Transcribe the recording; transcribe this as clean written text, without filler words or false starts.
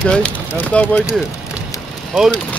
Okay, now stop right there. Hold it.